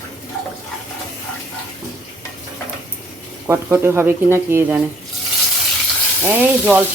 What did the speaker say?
কটকটে হবে কি না কে জানে। এই জল।